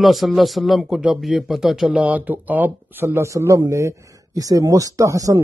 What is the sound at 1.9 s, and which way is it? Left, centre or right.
Speech, right.